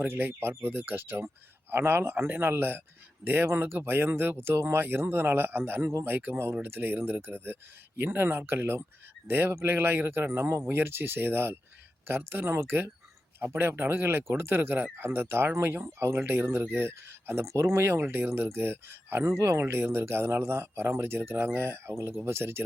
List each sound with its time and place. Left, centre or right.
0.0 s speech: right
6.3 s speech: right